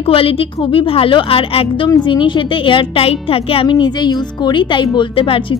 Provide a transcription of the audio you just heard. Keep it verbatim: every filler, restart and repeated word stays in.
Quality খুবই ভালো আর একদম জিনিস এতে এয়ার টাইট থাকে। আমি নিজে ইউজ করি তাই বলতে পারছি।